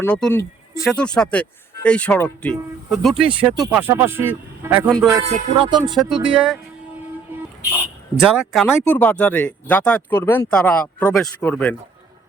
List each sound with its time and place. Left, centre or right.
0.0 s speech: centre
6.0 s speech: centre
8.2 s speech: centre